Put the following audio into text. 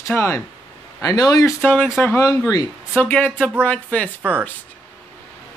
Time. I know your stomachs are hungry, so get to breakfast first.